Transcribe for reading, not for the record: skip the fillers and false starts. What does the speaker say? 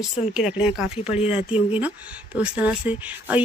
तो उनकी लकड़ियाँ काफ़ी पड़ी रहती होंगी ना, तो उस तरह से। और।